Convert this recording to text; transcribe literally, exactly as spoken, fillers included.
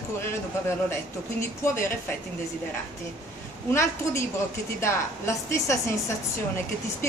Correre dopo averlo letto, quindi può avere effetti indesiderati. Un altro libro che ti dà la stessa sensazione, che ti spiega